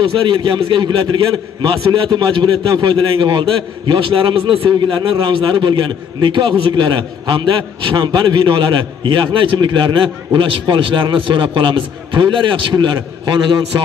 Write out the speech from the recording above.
Do'stlar, yelkamizga yuklatilgan mas'uliyat va majburiyatdan foydalangan holda yoshlarimizni sevgilarini ramzlari bo'lgan nikoh uzuklari hamda shampan vinolari, yaxna ichimliklarini ulashib qolishlarini so'rab qolamiz. To'ylar yaxshi kunlar, xonadon.